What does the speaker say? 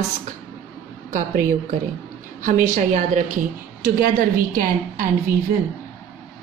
Mask का प्रयोग करें। हमेशा याद रखें, together we can and we will.